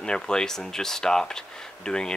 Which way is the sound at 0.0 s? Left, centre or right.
Centre.